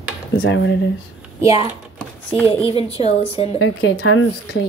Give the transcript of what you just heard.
Is that what it is? Yeah. See, it even shows him. Okay, time's clear.